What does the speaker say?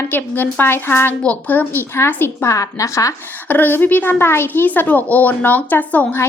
เก็บเงินปลายทางบวกเพิ่มอีก 50 บาทนะคะ หรือพี่ๆท่านใดที่สะดวกโอนน้องจะส่งให้